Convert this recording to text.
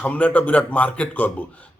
সামনে একটা বিরাট মার্কেট করব।